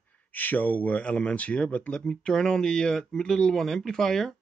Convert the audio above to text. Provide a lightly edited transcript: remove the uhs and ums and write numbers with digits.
show elements here, but let me turn on the little one amplifier.